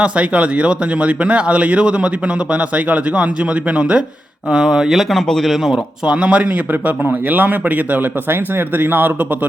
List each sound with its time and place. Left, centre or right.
0.0 s speech: right; by 5.8 s centre
6.1 s speech: right
6.7 s speech: right